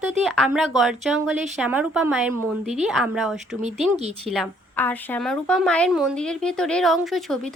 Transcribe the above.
দিয়ে আমরা গড় জঙ্গলের শ্যামারূপা মায়ের মন্দিরে আমরা অষ্টমীর দিন গিয়েছিলাম। আর শ্যামারূপা মায়ের মন্দিরের ভেতরের অংশ ছবি।